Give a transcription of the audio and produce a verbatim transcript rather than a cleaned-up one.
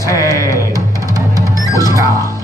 Música.